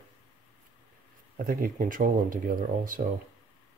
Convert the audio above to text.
I think you can control them together also.